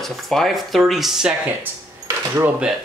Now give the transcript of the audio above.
It's a 5/32 drill bit.